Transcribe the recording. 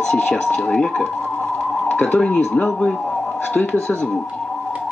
Сейчас человека, который не знал бы, что это за звуки.